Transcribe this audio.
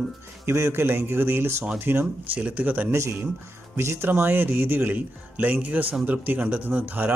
ഇവയൊക്കെ ലൈംഗികതയിൽ സ്വാധീനം ചെലുത്തുക തന്നെ ചെയ്യും. വിചിത്രമായ രീതികളിൽ ലൈംഗിക സംതൃപ്തി കണ്ടെത്തുന്ന ധാരാളം.